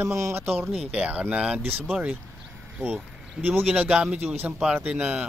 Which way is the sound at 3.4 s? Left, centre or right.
Right.